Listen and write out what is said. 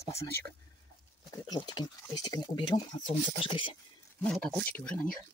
Пасыночек. Так, желтенькими листиками уберем, от солнца пожглись. Ну вот огурчики уже на них.